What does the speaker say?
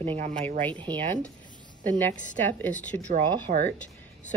On my right hand. The next step is to draw a heart. So